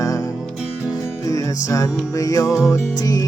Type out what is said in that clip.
ง เพื่อสรรประโยชน์ที่